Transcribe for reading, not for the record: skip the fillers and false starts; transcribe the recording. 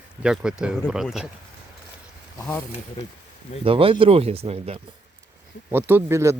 Дякую тобі, брате. Грибочок. Гарний гриб. Давай другий знайдемо. Отут біля.